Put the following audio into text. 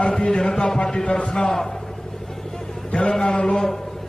Bharatiya Janata party తరఫున తెలంగాణలో.